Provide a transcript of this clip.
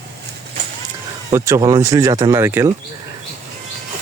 উচ্চ ফলনশীল জাতের নারকেল।